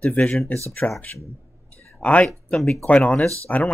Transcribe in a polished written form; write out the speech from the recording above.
Division is subtraction. I can be quite honest, I don't